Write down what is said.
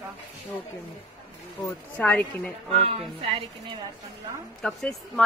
Okay ma'am. ஓ, சாரிக்குன்னு. Okay. சாரிக்குன்னே வேர் பண்ணலாம். Cup size.